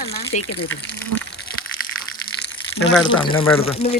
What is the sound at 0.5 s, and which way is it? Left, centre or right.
Speech, left.